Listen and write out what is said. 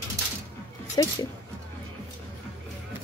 Sexy.